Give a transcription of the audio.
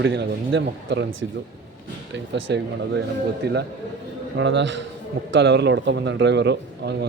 ಬಿಟ್ಟಿದ್ದೀನಿ. ಅದೊಂದೇ ಮಕ್ಕರ್ ಅನಿಸಿದ್ದು. ಟೈಮ್ ಪಾಸ್ ಹೇಗೆ ಮಾಡೋದು ಏನೋ ಗೊತ್ತಿಲ್ಲ, ನೋಡೋಣ. ಮುಕ್ಕಾಲು ಅವರಲ್ಲಿ ಹೊಡ್ಕೊಂಬಂದ ಡ್ರೈವರು ಅವ್ನಿಗೆ.